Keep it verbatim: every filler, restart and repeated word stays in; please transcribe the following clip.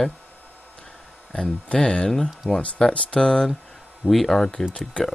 And then once that's done, we are good to go.